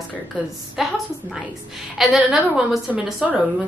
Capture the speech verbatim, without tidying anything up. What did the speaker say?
Because that house was nice. And then another one was to Minnesota. We went